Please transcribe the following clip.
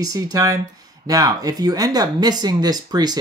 time. Now, if you end up missing this preset,